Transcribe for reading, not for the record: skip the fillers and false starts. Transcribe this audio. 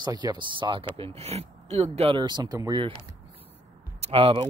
Like you have a sock up in your gutter or something weird. But